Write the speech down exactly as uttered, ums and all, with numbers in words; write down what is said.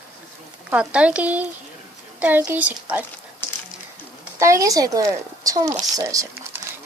아, 딸기, 딸기 색깔. 딸기색은 처음 봤어요, 제가.